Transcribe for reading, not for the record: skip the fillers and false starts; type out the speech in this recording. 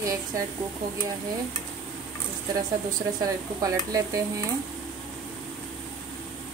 एक side cook हो गया है, इस तरह से दूसरे साइड को पलट लेते हैं।